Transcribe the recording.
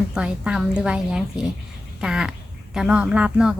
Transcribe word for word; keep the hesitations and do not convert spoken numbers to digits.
ต้อยต่ำหรือว่าอิหยังซี้ ก็ ก็น้อมรับเนาะ.